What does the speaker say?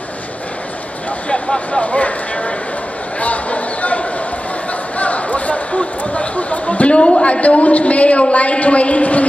Blue adult male lightweight, please.